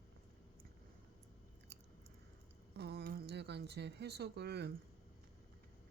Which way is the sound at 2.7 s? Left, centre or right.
Right.